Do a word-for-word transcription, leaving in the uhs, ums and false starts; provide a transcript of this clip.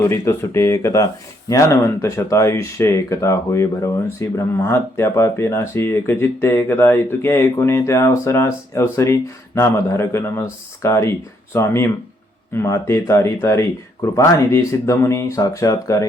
त्वरित सुटे एकदा. ज्ञानवंत शतायुष्य एकदा होय भरवंसी. ब्रह्महत्या पापे नाशी एकचित्ते एकदा. इतुके ऐकुने त्या अवसरा अवसरी नामधारक नमस्कारी. स्वामी माते तारी तारी कृपानिधी सिद्धमुनी साक्षात्कार.